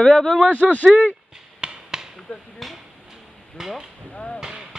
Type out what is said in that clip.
Verre de moi, Chochi. De l'or.